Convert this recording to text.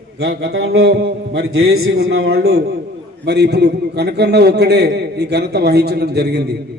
గతంలో మరి జేఏసీ ఉన్న వాళ్ళు మరి ఇప్పుడు కనకన్న ఒక్కడే ఈ ఘనత వహించడం జరిగింది.